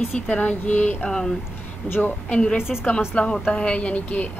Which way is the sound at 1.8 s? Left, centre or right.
Left.